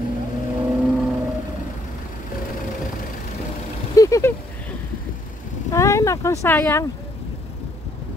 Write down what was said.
Ay, naku, sayang.